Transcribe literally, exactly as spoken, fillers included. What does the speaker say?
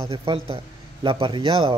Hace falta la parrillada.